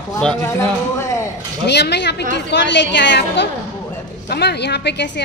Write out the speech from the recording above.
जितना नहीं अम्मा, यहाँ पे कौन लेके आया आपको? अम्मा यहाँ पे कैसे?